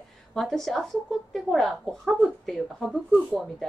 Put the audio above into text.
私あそこってほら、こうハブっていうかハブ空港みたい。